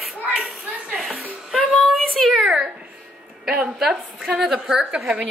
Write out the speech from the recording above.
My mommy's here. That's kind of the perk of having